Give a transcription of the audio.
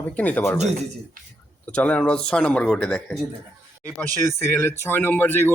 সাপেক্ষে নিতে পারবে। জি জি জি। তো চলেন আমরা 6 নম্বর গরুটি দেখে। জি, দেখেন। এই পাশে সিরিয়ালের 6 নম্বর যে।